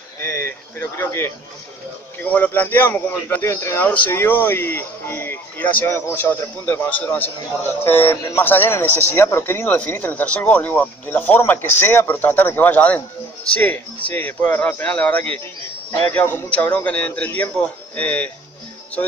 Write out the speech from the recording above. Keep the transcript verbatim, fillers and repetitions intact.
Eh, pero creo que, que como lo planteamos, como el planteo del entrenador se vio y, y, y gracias a Dios podemos llevar tres puntos que para nosotros van a ser muy importantes. Eh, más allá de la necesidad, pero qué lindo definiste el tercer gol, digo, de la forma que sea, pero tratar de que vaya adentro. Sí, sí, después de agarrar el penal, la verdad que me había quedado con mucha bronca en el entretiempo. Eh, sobre